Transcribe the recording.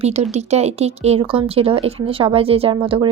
ভিতর দিকটা ঠিক এরকম ছিল। এখানে সবাই যে যার মতো করে।